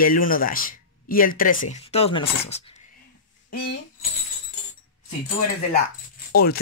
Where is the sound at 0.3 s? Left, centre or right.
Left.